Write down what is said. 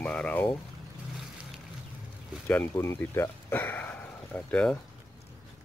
Kemarau, hujan pun tidak ada.